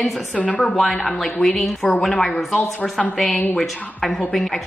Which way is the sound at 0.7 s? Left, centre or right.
Centre.